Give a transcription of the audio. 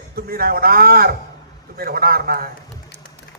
तुम्ही नाही होणार, तुम्ही होणार नाही.